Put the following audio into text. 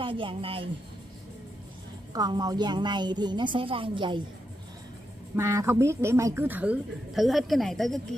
Ra vàng này, còn màu vàng này thì nó sẽ ra dày. Mà không biết, để mai cứ thử, thử hết cái này tới cái kia.